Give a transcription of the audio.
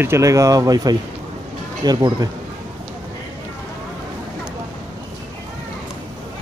फिर चलेगा wifi airport पे।